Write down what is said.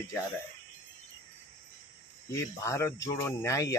जा रहा है। ये भारत जोड़ो न्याय।